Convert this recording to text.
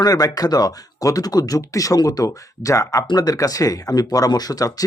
ব্যাখ্যা দেওয়া কতটুকু যুক্তিসঙ্গত, যা আপনাদের কাছে আমি পরামর্শ চাচ্ছি।